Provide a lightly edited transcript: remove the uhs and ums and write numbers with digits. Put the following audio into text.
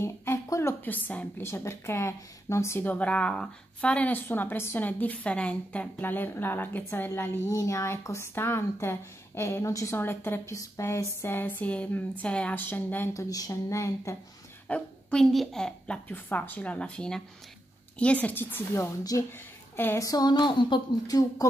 È quello più semplice perché non si dovrà fare nessuna pressione differente, la larghezza della linea è costante, non ci sono lettere più spesse, se è ascendente o discendente, quindi è la più facile alla fine. Gli esercizi di oggi sono un po' più